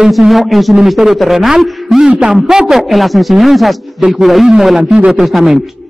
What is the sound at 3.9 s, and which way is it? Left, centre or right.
Speech, right.